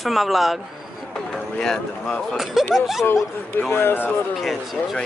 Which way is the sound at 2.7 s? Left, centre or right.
Centre.